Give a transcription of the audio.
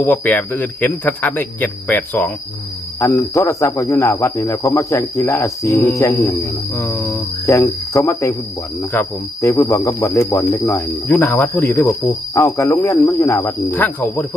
ว่าแปลตัวอื่นเห็นชัดๆได้782 อันโทรศัพท์ก็อยู่หน้าวัดนี่แหละเขามาแข่งกีฬาสีมีแข่งอหย่างเงี้ยนะ เออ แข่งเขามาเตะฟุตบอลนะ ครับผม เตะฟุตบอลกับบอลเล่บอลเล็กน้อยนะ อยู่หน้าวัดพอดีเลยบ่ปู่ เอ้ากับโรงเรียนมันอยู่หน้าวัดนี่ ทางเขาบ่ได้